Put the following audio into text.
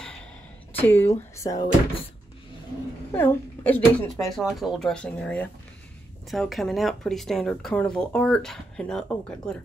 2, so it's, well, it's decent space. I like the little dressing area. So coming out, pretty standard Carnival art. And oh, got glitter.